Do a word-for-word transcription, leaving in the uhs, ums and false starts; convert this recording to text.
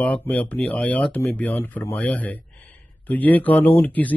पाक में अपनी आयात में बयान फरमाया है। तो ये कानून किसी।